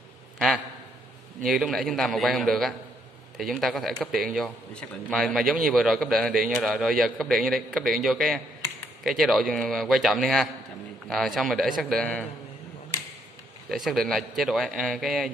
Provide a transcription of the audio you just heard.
Ha. Như lúc nãy chúng ta mà quay không được á thì chúng ta có thể cấp điện vô. Mà giống như vừa rồi cấp điện vô rồi, rồi giờ cấp điện vô đi, cấp điện vô cái chế độ quay chậm đi ha. Xong rồi để xác định là chế độ cái.